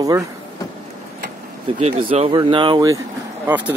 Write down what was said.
Over. The gig is over. Now we off to